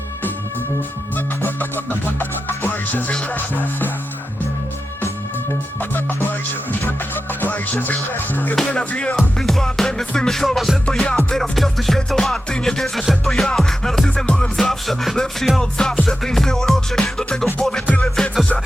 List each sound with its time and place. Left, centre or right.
1.4 s music: left
5.8 s music: left
7.4 s speech: left
8.1 s music: left
8.7 s speech: centre
9.1 s music: centre
14.3 s music: centre
14.6 s music: centre